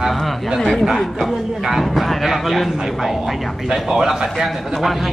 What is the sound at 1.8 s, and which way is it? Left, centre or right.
A man's voice, centre.